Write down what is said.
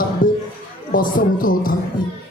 থাকবে, বাস্তবতাও থাকবে।